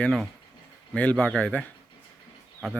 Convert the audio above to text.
ಏನು ಮೇಲ್ಭಾಗ ಇದೆ. ಅದನ್ನು.